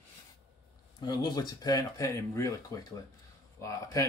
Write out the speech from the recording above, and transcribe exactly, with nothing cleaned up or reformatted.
Uh, lovely to paint. I painted him really quickly. Like, I painted